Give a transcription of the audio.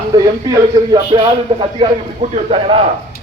அந்த எம்பி எலெக்ஷனுக்கு எப்பயாவது இந்த கட்சிக்காரங்க இப்படி கூட்டி வச்சாங்களா?